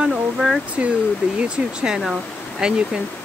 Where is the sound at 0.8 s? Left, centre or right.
Centre.